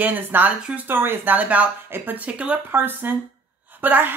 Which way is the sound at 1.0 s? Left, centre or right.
Right.